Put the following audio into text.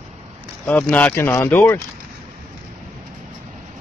of knocking on doors.